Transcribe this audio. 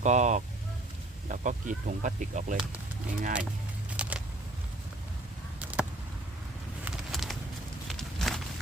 ก็ เราก็กรีดถุงพลาสติกออกเลยง่ายๆ